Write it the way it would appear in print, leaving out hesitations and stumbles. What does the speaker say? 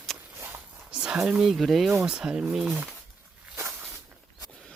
삶이 그래요, 삶이.